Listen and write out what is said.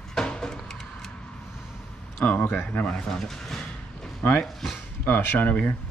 Oh, okay. Never mind. I found it. All right. Shine over here.